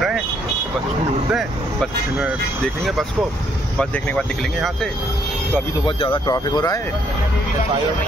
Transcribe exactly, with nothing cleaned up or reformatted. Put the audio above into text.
रहे हैं, bus stand ढूंढते हैं, बस स्टैंड में देखेंगे बस को, बस देखने के बाद निकलेंगे यहाँ से। तो अभी तो बहुत ज़्यादा ट्रैफिक हो रहा है।